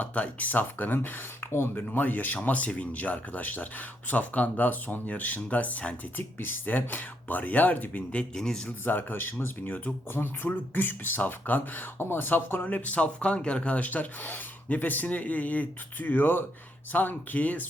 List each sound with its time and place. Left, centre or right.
0.0 s speech: left
6.1 s speech: left
8.4 s speech: centre
8.8 s speech: left